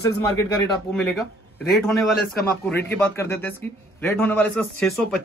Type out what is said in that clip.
Market का rate आपको मिलेगा। रेट होने वाला है इसका, हम आपको रेट की बात कर देते हैं। इसकी रेट होने वाला है इसका 625।